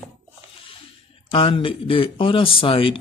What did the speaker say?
And the other side